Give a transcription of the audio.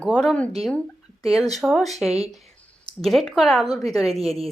গরম ডিম তেল সহ সেই গ্রেট করা আলুর ভিতরে দিয়ে দিয়েছি।